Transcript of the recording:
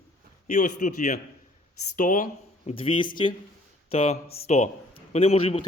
І ось тут є 100, 200 та 100. Вони можуть бути.